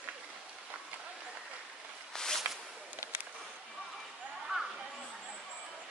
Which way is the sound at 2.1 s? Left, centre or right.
Centre.